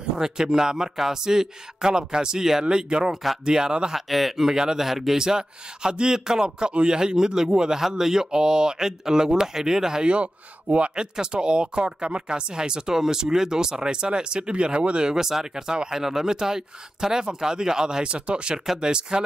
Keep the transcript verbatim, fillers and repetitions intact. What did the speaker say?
Rakibnaa markaasi qalabkaasi yaalay garoonka diyaaradaha ee magaalada Hargeysa. Haddii qalabka uu yahay mid lagu wada hadlayo oo cid lagula xidhiidhahayo, waa cid kasta oo koodhka markaasi haysato oo mas-uuliyadda u sarraysa leh si dhib yar hawada ay uga saari kartaa, waxayna lamid tahay taleefanka adiga aad haysato shirkadda iskale.